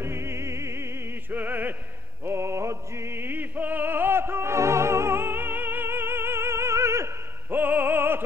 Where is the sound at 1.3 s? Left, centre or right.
Right.